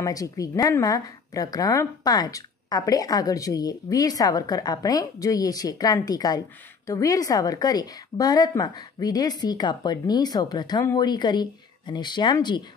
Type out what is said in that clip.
સામાજિક વિજ્ઞાનમાં પ્રકરણ 5 આપણે આગળ જોઈએ. વીર સાવરકર આપણે જોઈએ છીએ ક્રાંતિકારી. તો વીર સાવરકરે ભારતમાં વિદેશી કાપડની સૌપ્રથમ હોળી કરી અને શ્યામજી.